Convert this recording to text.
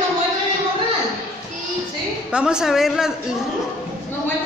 Vamos a ver la...